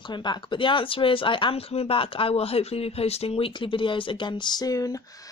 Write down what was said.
Coming back. But the answer is I am coming back. I will hopefully be posting weekly videos again soon.